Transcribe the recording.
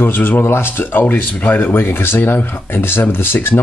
Was one of the last oldies to be played at Wigan Casino in December the 6th,